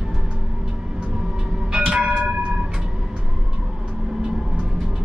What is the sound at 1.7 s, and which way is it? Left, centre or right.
Music, centre.